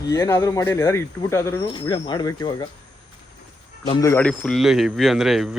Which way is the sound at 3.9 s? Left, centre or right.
Centre.